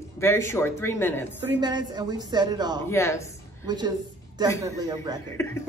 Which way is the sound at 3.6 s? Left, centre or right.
Centre.